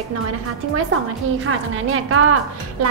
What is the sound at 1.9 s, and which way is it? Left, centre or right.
Speech, right.